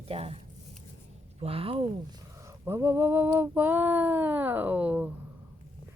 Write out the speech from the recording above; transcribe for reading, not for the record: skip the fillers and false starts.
จ้า ว้าว ว้าวว้าวว้าวว้าวว้าว